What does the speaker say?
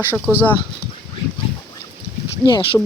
Ваша коза. Ні, щоб.